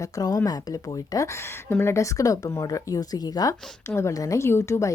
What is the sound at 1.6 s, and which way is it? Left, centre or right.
Speech, left.